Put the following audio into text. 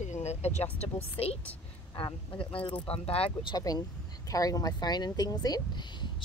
In the adjustable seat. I got my little bum bag, which I've been carrying all my phone and things in.